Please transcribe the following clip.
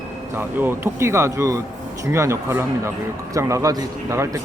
자, 요 토끼가 아주 중요한 역할을 합니다. 그 극장 나갈 때.